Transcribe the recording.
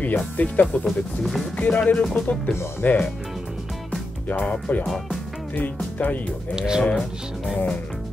々やってきたことで続けられることっていうのはね、やっぱりやっていきたいよね。そうなんですよね。